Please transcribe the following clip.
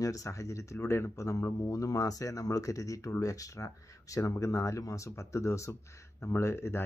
ഒരു സാഹചര്യത്തിലൂടെയാണ് ഇപ്പോൾ നമ്മൾ 3 മാസമേ നമ്മൾ കരുതിയിട്ടുള്ളൂ എക്സ്ട്രാ. പക്ഷേ നമുക്ക് 4 മാസം 10 ദിവസം നമ്മൾ ഇതായി.